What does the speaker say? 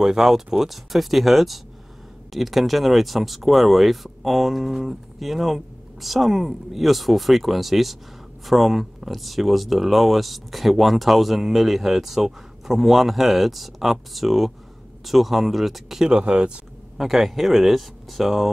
Wave output, 50 Hertz. It can generate some square wave on, you know, some useful frequencies from, let's see what's the lowest, okay, 1000 millihertz, so from 1 hertz up to 200 kilohertz. Okay, here it is. So